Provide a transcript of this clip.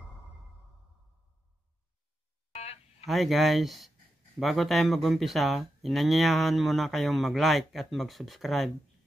Hi guys! Bago tayo mag-umpisa, inanyayahan muna kayong mag-like at mag-subscribe.